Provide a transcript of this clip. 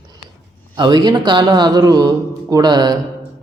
ಅವಾಗಿನ ಕಾಲ ಆದರೂ ಕೂಡ.